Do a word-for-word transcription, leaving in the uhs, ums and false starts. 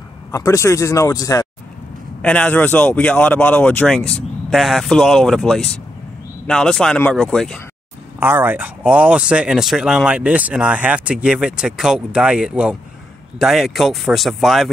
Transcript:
I'm pretty sure you just know what just happened. And as a result, we got all the bottle of drinks that have flew all over the place. Now let's line them up real quick. All right, all set in a straight line like this, and I have to give it to Coke Diet. Well, Diet Coke for surviving.